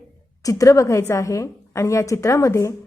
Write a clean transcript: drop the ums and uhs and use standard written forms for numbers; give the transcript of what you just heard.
चित्र बघायचं आहे आणि या चित्रामध्ये.